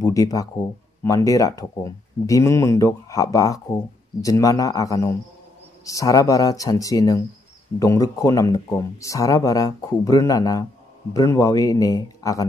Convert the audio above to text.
Budepako mande ra·tokom. Biming mingdok ha·baako jinmana aganom. Sarabara chanchiening dongrikko namnikom. Sarabara ku·brinana brinwawe ine agan.